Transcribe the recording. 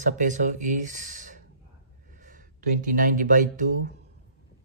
Sa peso is 29 divide 2.